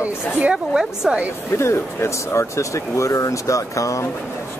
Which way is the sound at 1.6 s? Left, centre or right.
Left.